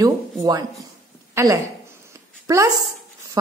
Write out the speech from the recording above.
1 അല്ലേ, പ്ലസ്.